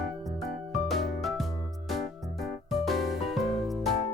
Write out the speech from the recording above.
(no speech)